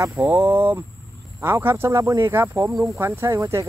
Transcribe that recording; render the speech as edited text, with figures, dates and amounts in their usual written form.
ครับผม เอาครับ สำหรับมื้อนี้ครับ ผมหนุ่มขวัญชัยหัวใจ